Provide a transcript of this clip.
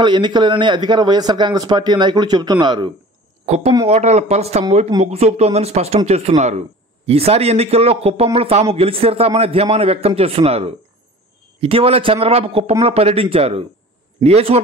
ఎన్నికలేనని అధికార వైఎస్ఆర్ కాంగ్రెస్ పార్టీ నాయకులు చెబుతున్నారు. కుప్పం ఓటర్ల పల్స్ తమ వైపు మొగ్గు చూపుతోందని స్పష్టం చేస్తున్నారు. ఈసారి ఎన్నికల్లో కుప్పంలో తాము గెలిచి తీరతామనే ధీమాను వ్యక్తం చేస్తున్నారు. ఇటీవల చంద్రబాబు కుప్పంలో పర్యటించారు. నియోజకవర్గ